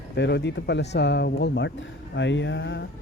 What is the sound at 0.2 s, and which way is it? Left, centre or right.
A man's voice, left.